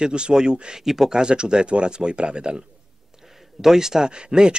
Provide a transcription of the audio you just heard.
Svoju i pokazat ću da je tvorac moj pravedan. Doista neće.